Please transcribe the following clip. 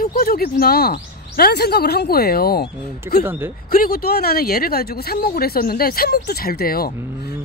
효과적이구나 라는 생각을 한 거예요. 오, 깨끗한데? 그리고 또 하나는 얘를 가지고 삽목을 했었는데 삽목도 잘 돼요.